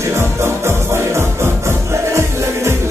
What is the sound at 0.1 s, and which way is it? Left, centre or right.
Music, right.